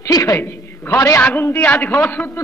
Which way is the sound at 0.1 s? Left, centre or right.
Left.